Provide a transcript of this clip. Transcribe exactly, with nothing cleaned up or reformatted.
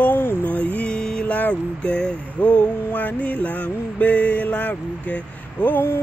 Ohun náà yìí lárugẹ, ohun a ní là ń gbé lárugẹ. Ohun.